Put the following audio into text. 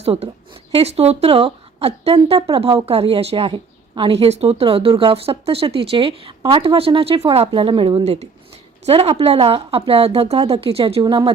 स्तोत्र. हे स्तोत्र अत्यंत प्रभावकारी असे आहे आणि हे स्तोत्र दुर्गा सप्तशतीचे पाठवाचनाचे फळ आपल्याला मिळवून देते. जर आपल्याला आपल्या धकाधकीच्या जीवनामध्ये.